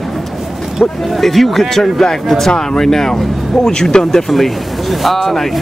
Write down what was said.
What, if you could turn back the time right now, what would you done differently tonight?